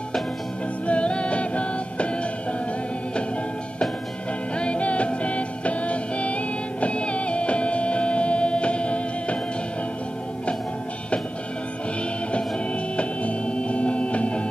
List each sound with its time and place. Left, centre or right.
0.8 s music: left
4.6 s music: left
12.9 s music: left